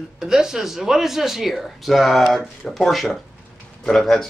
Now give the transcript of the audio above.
This is, what is this here? It's a Porsche that I've had.